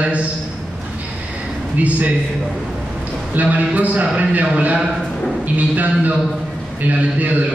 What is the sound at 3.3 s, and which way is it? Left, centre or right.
A man's voice, right.